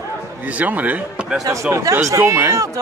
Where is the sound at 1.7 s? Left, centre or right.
Right.